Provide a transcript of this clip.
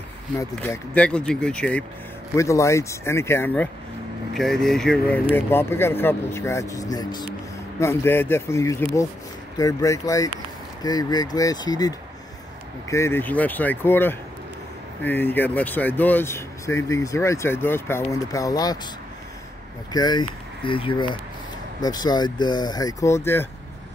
Not the deck. Deckled's in good shape with the lights and the camera. Okay, there's your rear bumper. Got a couple of scratches, nicks. Nothing bad, definitely usable. Third brake light. Okay, rear glass heated. Okay, there's your left side quarter. And you got left side doors. Same thing as the right side doors, power window, power locks. Okay, there's your left side, how you call it there.